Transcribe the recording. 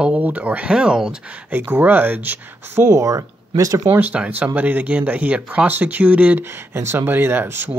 Hold or held a grudge for Mr. Fornstein, somebody again that he had prosecuted and somebody that